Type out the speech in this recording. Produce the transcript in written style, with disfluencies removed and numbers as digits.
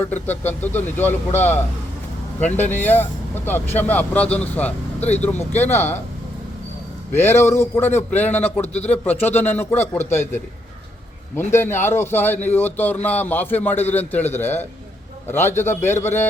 ಹೊರಟಿರ್ತಕ್ಕಂಥದ್ದು ನಿಜವಾಗ್ಲೂ ಕೂಡ ಖಂಡನೀಯ ಮತ್ತು ಅಕ್ಷಮ್ಯ ಅಪರಾಧನೂ ಸಹ. ಅಂದರೆ ಇದ್ರ ಮುಖೇನ ಬೇರೆಯವ್ರಿಗೂ ಕೂಡ ನೀವು ಪ್ರೇರಣೆನ ಕೊಡ್ತಿದ್ರಿ, ಪ್ರಚೋದನೆಯನ್ನು ಕೂಡ ಕೊಡ್ತಾ ಇದ್ದೀರಿ. ಮುಂದೆ ಯಾರೋ ಸಹ ನೀವು ಇವತ್ತು ಅವ್ರನ್ನ ಮಾಫಿ ಮಾಡಿದ್ರಿ ಅಂತ ಹೇಳಿದರೆ ರಾಜ್ಯದ ಬೇರೆ ಬೇರೆ.